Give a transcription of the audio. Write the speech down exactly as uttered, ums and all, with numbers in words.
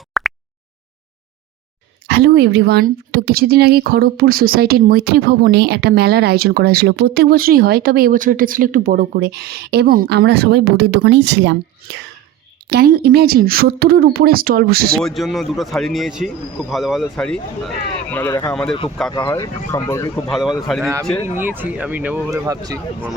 Hello everyone, তো কিছুদিন আগে খড়গপুর সোসাইটির মৈত্রী ভবনে একটা মেলার আয়োজন করা হয়েছিল। প্রত্যেক বছরই হয়, তবে এবছরটা ছিল একটু বড় করে এবং আমরা সবাই বৌদির দোকানেই ছিলাম। Can you imagine, সত্তরের উপরে স্টল বসেছিল। বউয়ের জন্য দুটো শাড়ি নিয়েছি, খুব ভালো ভালো শাড়ি। ওনাকে দেখা আমাদের খুব কাকা হয় সম্পর্কে, খুব ভালো ভালো শাড়ি দিচ্ছে। হ্যাঁ, আমি নিয়েছি, আমি নেবো বলে ভাবছি। আমার।